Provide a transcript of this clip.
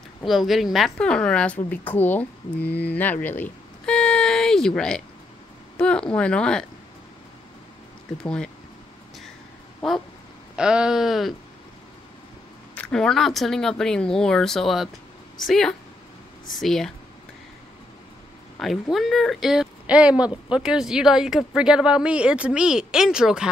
Although getting Matt put on her ass would be cool. Not really. You're right. But why not? Good point. Well, we're not setting up any lore, so, see ya. See ya. I wonder if... Hey, motherfuckers, you thought you could forget about me? It's me, Intro Cow.